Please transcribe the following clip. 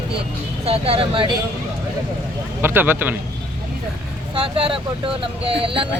ಸಹಕಾರ ಮಾಡಿ. ಬರ್ತಾ ಬರ್ತಾ ಬನ್ನಿ. ಸಹಕಾರ ಕೊಟ್ಟು ನಮಗೆ ಎಲ್ಲನೂ.